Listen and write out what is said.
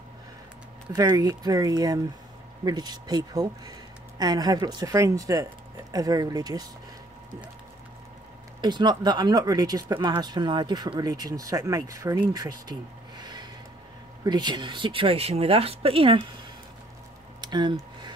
very, very religious people, and I have lots of friends that are very religious. It's not that I'm not religious, but my husband and I are different religions, so it makes for an interesting religion situation with us. But you know,